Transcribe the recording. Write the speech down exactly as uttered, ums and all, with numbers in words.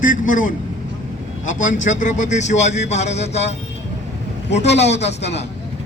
प्रतीक म्हणून आपण छत्रपती शिवाजी महाराजाचा फोटो लावत असताना.